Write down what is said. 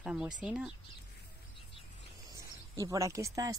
Frambuesina. Y por aquí está.